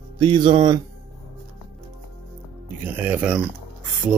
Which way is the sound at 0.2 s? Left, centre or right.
Centre.